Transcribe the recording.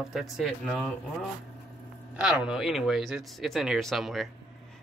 If that's it, no, well, I don't know. Anyways, it's in here somewhere.